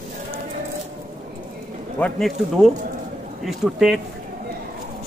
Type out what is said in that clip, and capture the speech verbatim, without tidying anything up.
What needs to do is to take